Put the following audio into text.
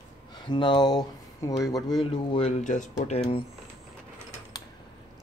Now what we'll do, we'll just put in